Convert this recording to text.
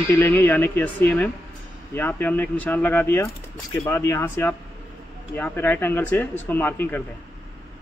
लेंगे, यानी कि 80 mm। यहाँ पे हमने एक निशान लगा दिया। उसके बाद यहाँ से आप यहाँ पे राइट एंगल से इसको मार्किंग कर दें।